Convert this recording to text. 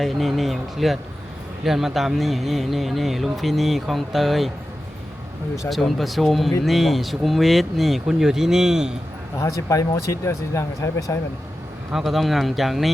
นี่ นี่ เลื่อนมาตามนี่ นี่ นี่ นี่ ลุมพินี คลองเตย ศูนย์ประชุม นี่ สุขุมวิท นี่ คุณอยู่ที่นี่ ແລ້ວເຮົາຊິໄປໝໍຊິດເດີ້ ຊິນັ່ງໃສໄປໃສບັດນີ້? ເຮົາກໍຕ້ອງນັ່ງຈາກນ